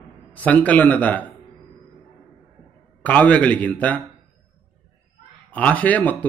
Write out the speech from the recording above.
ಸಂಕಲನದ ಕಾವ್ಯಗಳಿಗಿಂತ ಆಶಯ ಮತ್ತು